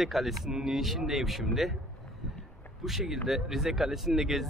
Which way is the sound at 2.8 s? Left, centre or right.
Centre.